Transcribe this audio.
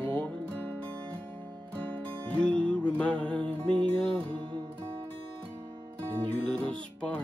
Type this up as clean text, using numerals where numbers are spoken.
You remind me of, and you lit a spark.